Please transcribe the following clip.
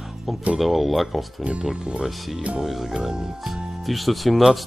Он продавал лакомства не только в России, но и за границей. В 1917